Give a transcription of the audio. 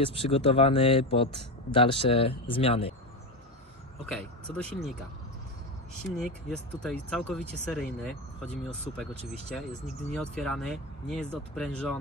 Jest przygotowany pod dalsze zmiany. Ok, co do silnika. Silnik jest tutaj całkowicie seryjny, chodzi mi o słupek oczywiście, jest nigdy nie otwierany, nie jest odprężony.